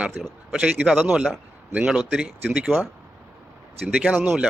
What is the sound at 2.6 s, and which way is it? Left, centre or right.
Speech, right.